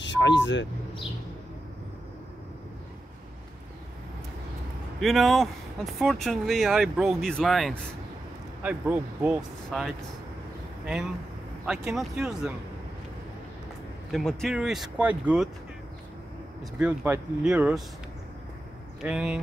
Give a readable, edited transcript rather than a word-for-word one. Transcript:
Scheiße. You know, unfortunately I broke these lines. I broke both sides and I cannot use them. The material is quite good. It's built by Leros and